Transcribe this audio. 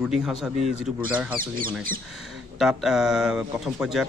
Brooding house, আমি যিটো brooder house আজি বনাইছোঁ, তাত প্ৰথম পৰ্যায়ত।